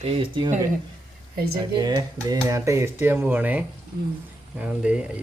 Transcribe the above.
Tasting ഒക്കെ. കഴിച്ചോക്കെ. Okay, ദേ ഞാൻ taste ചെയ്യാൻ പോവാണേ. ഞാൻ ദേ.